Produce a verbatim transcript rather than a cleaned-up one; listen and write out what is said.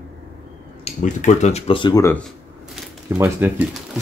Muito importante para a segurança. O que mais tem aqui?